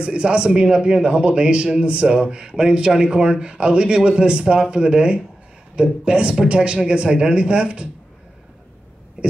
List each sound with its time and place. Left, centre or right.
0.0 s a man's voice: right